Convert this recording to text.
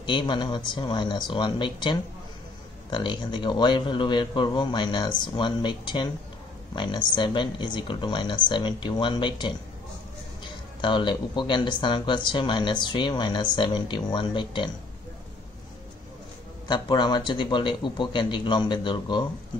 এ মানে হচ্ছে -1/10। তাহলে এখান থেকে ওয়াই এর ভ্যালু বের করবো -1/10 -7 is equal to -71/10। তাহলে উপকেন্দ্রের স্থানাঙ্ক হচ্ছে -3 -71/10। তারপর আমার যদি বলে উপকেন্দ্রিক লম্বের দৈর্ঘ্য,